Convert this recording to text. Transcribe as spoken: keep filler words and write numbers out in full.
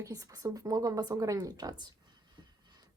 Jakiś sposób mogą Was ograniczać.